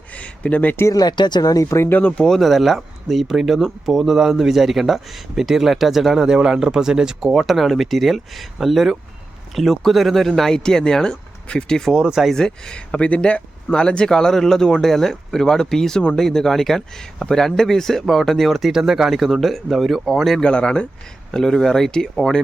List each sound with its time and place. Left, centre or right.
0.2 s a sound: left
1.9 s speech: left
2.1 s speech: centre
2.4 s speech: centre
11.9 s speech: centre
12.3 s speech: centre
18.7 s speech: centre
20.4 s speech: centre